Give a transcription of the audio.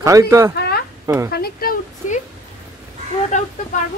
খানিকটা উঠছি, পুরোটা উঠতে পারবো।